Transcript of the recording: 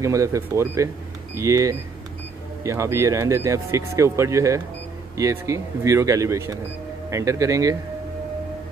की मदद से 4 पे, ये यहाँ पे ये रहने देते हैं। अब 6 के ऊपर जो है ये इसकी ज़ीरो कैलिब्रेशन है। एंटर करेंगे।